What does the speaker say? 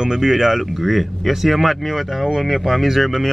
My beard all look grey. You see you mad me out and hold me up and miserable me.